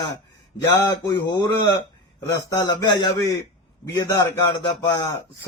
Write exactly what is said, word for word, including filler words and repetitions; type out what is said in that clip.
جاں کوئی ہور رستہ لبھیا جاوے وی آدھار کارڈ دا آپاں۔